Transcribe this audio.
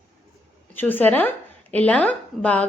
చూసారా, ఇలా బాగా.